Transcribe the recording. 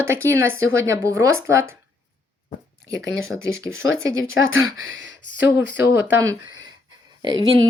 Такий у нас сьогодні був розклад. Я, звісно, трішки в шоці, дівчата, з цього всього там він.